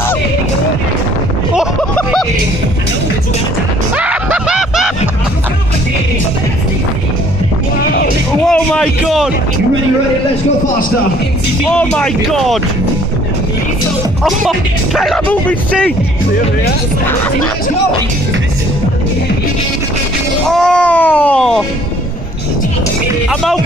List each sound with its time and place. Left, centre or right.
1.5 s a sound: centre
3.9 s snicker: centre
7.8 s music: left
8.5 s a sound: centre
11.7 s speech: centre
15.0 s speech: centre
20.4 s speech: centre